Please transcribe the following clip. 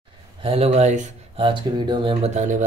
Hello guys, आज के video में हम बताने वाले।